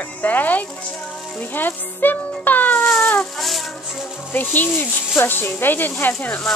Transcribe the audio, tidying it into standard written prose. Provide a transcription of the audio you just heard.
Bag, we have Simbaa! The huge plushie. They didn't have him at my